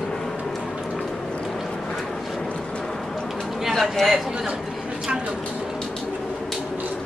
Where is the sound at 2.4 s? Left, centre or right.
Centre.